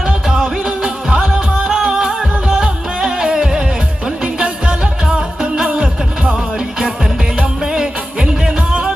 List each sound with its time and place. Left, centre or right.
0.0 s music: centre
1.7 s music: centre
6.7 s music: centre